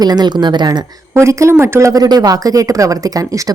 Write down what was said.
വില നൽകുന്നവരാണ്. ഒരിക്കലും മറ്റുള്ളവരുടെ വാക്ക് കേട്ട് പ്രവർത്തിക്കാൻ.